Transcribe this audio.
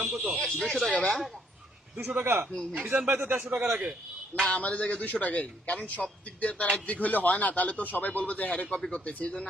দাম কত? 200 টাকা ভাই। 200 টাকা? মিজান ভাই তো 150 টাকা রাখে। না, আমাদের জায়গায় 200 টাকাই, কারণ সব দিক দিয়ে তার একদিক হলে হয় না, তাহলে তো সবাই বলবো যে হ্যাঁ কপি করতেছি, এই জন্য।